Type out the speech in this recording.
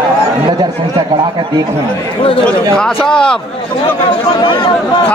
नजर सही से गड़ा के देखें। खां साहब।